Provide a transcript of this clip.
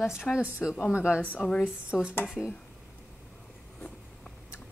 Let's try the soup. Oh my god, it's already so spicy.